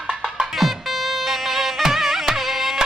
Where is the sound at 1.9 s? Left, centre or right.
Centre.